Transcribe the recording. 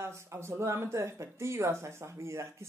Absolutamente despectivas a esas vidas, que